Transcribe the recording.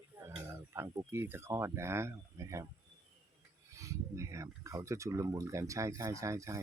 พังปุกกี้จะคลอดนะครับ เขาจะชุลมุนกันใช่ใช่ใช่ใช่